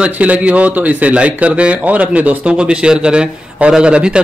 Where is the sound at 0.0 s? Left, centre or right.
Right.